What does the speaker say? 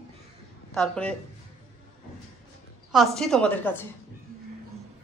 তারপরে আসছি তোমাদের কাছে।